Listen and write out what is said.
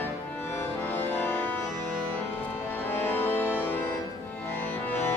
(no speech)